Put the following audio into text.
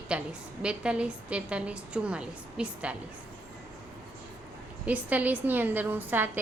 41, 42, 43, 44, 45. 45ની અંદર હું 7.